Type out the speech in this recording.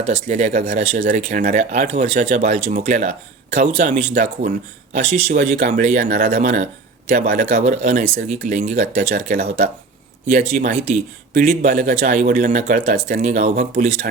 असलेल्या एका घराशेजारी खेळणाऱ्या 8 वर्षाच्या बालचिमुकल्याला खाऊचा आमिष दाखवून आशिष शिवाजी कांबळे या नराधमानं त्या बालकावर अनैसर्गिक लैंगिक अत्याचार केला होता. याची माहिती पीडित बालकाच्या आईवडिलांना कळताच त्यांनी गावभाग पोलीस ठाण्यात.